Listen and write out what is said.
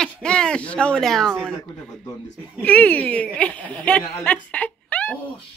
Showdown. Like we never done this before. Alex. Oh.